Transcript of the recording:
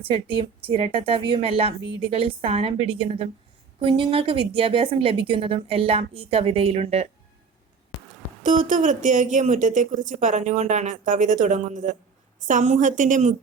ചട്ടിയും ചിരട്ടത്തവിയുമെല്ലാം വീടുകളിൽ സ്ഥാനം പിടിക്കുന്നതും കുഞ്ഞുങ്ങൾക്ക് വിദ്യാഭ്യാസം ലഭിക്കുന്നതും എല്ലാം ഈ കവിതയിലുണ്ട്. തൂത്തു വൃത്തിയാക്കിയ മുറ്റത്തെക്കുറിച്ച് പറഞ്ഞുകൊണ്ടാണ് കവിത തുടങ്ങുന്നത്. സമൂഹത്തിന്റെ.